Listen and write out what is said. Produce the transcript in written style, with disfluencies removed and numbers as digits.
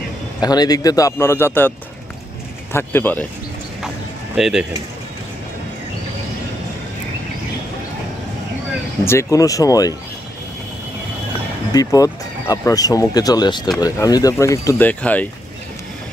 এখন এই দিক দিয়ে তো আপনারও যাতায়াত থাকতে পারে। এই দেখেন, যে কোনো সময় বিপদ আপনার সম্মুখে চলে আসতে পারে। আমি যদি আপনাকে একটু দেখাই।